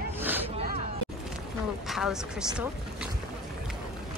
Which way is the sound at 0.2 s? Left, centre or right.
Centre.